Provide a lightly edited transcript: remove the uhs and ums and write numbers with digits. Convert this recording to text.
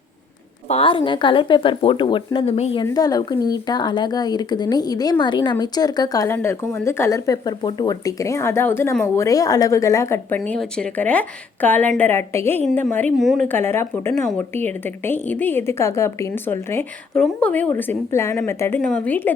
பாருங்கள், colour paper போட்டு ஒட்டினதுமே எந்த அளவுக்கு நீட்டாக அழகாக இருக்குதுன்னு. இதே மாதிரி நான் மிச்சம் இருக்க காலண்டருக்கும் வந்து கலர் பேப்பர் போட்டு ஒட்டிக்கிறேன். அதாவது நம்ம ஒரே அளவுகளாக கட் பண்ணி வச்சுருக்கிற காலண்டர் அட்டையை இந்த மாதிரி 3 கலராக போட்டு நான் ஒட்டி எடுத்துக்கிட்டேன். இது எதுக்காக அப்படின்னு சொல்கிறேன். ரொம்பவே ஒரு சிம்பிளான மெத்தடு. நம்ம வீட்டில்.